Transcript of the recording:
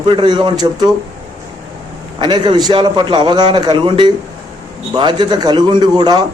Computer యుగం అని చెప్తూ అనేక విషయాల పట్ల అవగాహన కలిగుండి, బాధ్యత కలిగుండి కూడా.